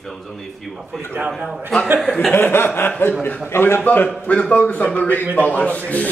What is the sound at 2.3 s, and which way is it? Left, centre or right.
Chuckle, left.